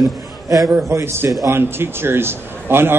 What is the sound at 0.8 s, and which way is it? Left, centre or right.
A man's voice, right.